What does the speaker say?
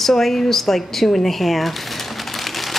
So I used like 2.5.